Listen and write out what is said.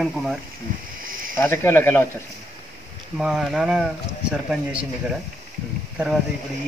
కుమార్. రాజకీయాల్లోకి ఎలా వచ్చారు సార్? మా నాన్న సర్పంచ్ చేసింది ఇక్కడ. తర్వాత ఇప్పుడు.